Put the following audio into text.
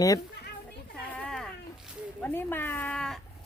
นิด ค่ะ วันนี้มา